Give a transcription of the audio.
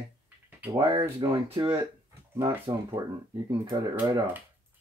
The wires going to it, not so important. You can cut it right off.